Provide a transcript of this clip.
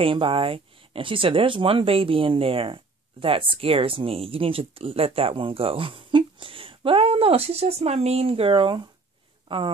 Came by and she said, there's one baby in there that scares me. You need to let that one go. But I don't know. She's just my mean girl.